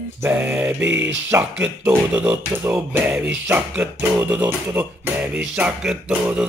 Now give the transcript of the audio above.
Baby shark do do do do do, baby shark do do do do do, baby shark do do.